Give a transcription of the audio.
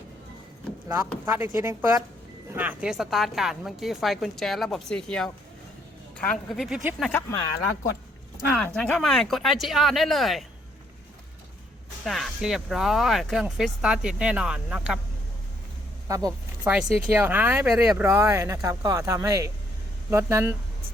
ล็อกพัดอีกทีหนึ่งเปิดมา test สตาร์ทกันเมื่อกี้ไฟกุญแจระบบสีเขียว ค้างพิบพิบพิบนะครับมาแล้วกด สั่งเข้ามากด IGR ได้เลย เรียบร้อย เครื่องฟิตสตาร์ทติดแน่นอนนะครับ ระบบไฟสีเขียวหายไปเรียบร้อยนะครับ ก็ทำให้ รถนั้น